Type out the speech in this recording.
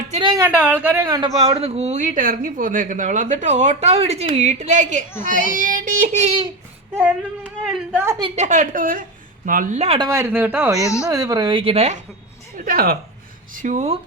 അച്ഛനെയും കണ്ട ആൾക്കാരെയും കണ്ടപ്പോ അവിടുന്ന് കൂകിയിട്ട് ഇറങ്ങി പോന്നേക്കുന്ന അവൾ. എന്നിട്ട് ഓട്ടോ പിടിച്ച് വീട്ടിലേക്ക്. അയ്യടി, എന്താ നിന്റെ അടവ്? നല്ല അടവായിരുന്നു കേട്ടോ. എന്നും ഇത് പ്രയോഗിക്കണേ കേട്ടോ. ഷൂ.